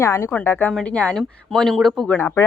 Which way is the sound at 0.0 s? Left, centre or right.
Left.